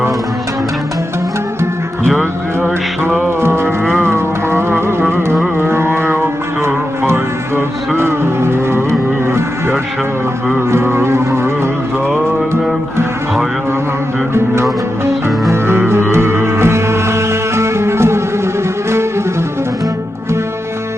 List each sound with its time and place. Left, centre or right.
3.2 s music: right
5.0 s a sound: right
5.5 s music: right
14.3 s music: right